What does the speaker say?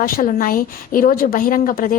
అవకాశాలున్నాయి. ఈరోజు బహిరంగ ప్రదేశాలు.